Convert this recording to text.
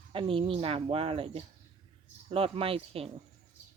อันนี้มีนามว่าอะไรเนี่ย รอดไม้แทง